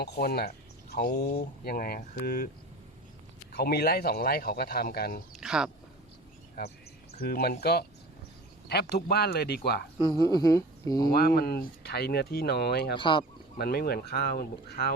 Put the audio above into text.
คนอ่ะเขายังไงอะคือเขามีไร่สองไร่เขาก็ทำกัน ครับ ครับ คือมันก็แทบทุกบ้านเลยดีกว่า อือฮึอือฮึ เพราะว่ามันใช้เนื้อที่น้อยครับ ครับ มันไม่เหมือนข้าวข้าว